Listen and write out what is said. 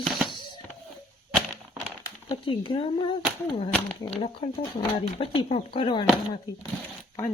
25 ગ્રામ શું લખલ તો મારી 25 પંપ કરવાના આમાંથી.